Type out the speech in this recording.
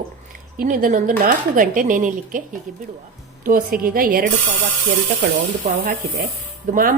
ಇನ್ನು ಇದನ್ನೊಂದು 4 ಗಂಟೆ ನೆನೆಲಿಕ್ಕೆ ಹೀಗೆ ಬಿಡುವ. ದೋಸೆಗೀಗ 2 ಪಾವು ಅಕ್ಕಿಯನ್ನು ತಗೊಳ್ಳುವ, 1 ಪಾವು ಹಾಕಿದೆ. ಇದು.